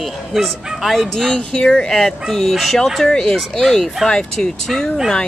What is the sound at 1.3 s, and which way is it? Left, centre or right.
Speech, centre.